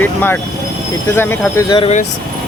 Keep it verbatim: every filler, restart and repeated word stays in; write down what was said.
Sweet mart, इथेच आम्ही खातो दरवेळेस.